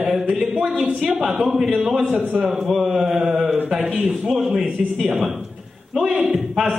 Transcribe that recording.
Далеко не все потом переносятся в такие сложные системы. Ну и